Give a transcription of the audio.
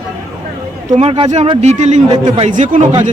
তোমার কাজে আমরা ডিটেলিং দেখতে পাই, যে কোনো কাজে।